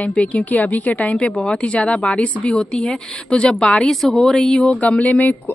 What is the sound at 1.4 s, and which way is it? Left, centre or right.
A woman's voice, centre.